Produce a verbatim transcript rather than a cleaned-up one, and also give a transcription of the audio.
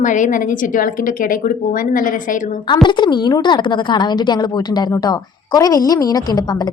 മഴയും നനഞ്ഞ് ചുറ്റുവിളക്കിന്റെ ഒക്കെ ഇടയിൽ കൂടി പോകാനും നല്ല രസമായിരുന്നു. അമ്പലത്തിൽ മീനൂട്ട് നടക്കുന്നതൊക്കെ കാണാൻ വേണ്ടിയിട്ട് ഞങ്ങൾ പോയിട്ടുണ്ടായിരുന്നു കേട്ടോ. കുറേ വലിയ മീനൊക്കെ ഉണ്ട് ഇപ്പം അമ്പലത്തിൽ.